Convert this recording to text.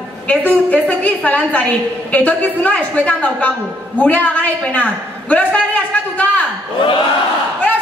Ez eduki zalantzarik, etorkizuna eskuetan daukagu, gurea da garaipena. Gora Euskal Herria askatuta! Gora!